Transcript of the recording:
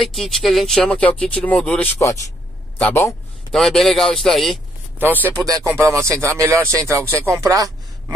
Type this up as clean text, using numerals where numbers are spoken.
Kit que a gente chama, que é o kit de moldura chicote, tá bom? Então é bem legal isso daí. Então se você puder comprar uma central, a melhor central que você comprar,